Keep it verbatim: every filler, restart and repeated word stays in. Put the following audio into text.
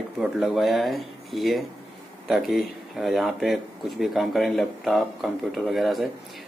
Board लगवाया है ये, ताकि यहाँ पे कुछ भी काम करें लैपटॉप कंप्यूटर वगैरह से।